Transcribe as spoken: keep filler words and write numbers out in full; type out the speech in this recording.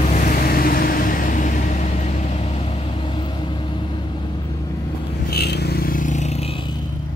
(no speech)